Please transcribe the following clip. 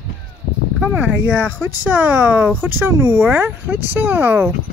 Kom maar, ja, goed zo. Goed zo, Noor. Goed zo.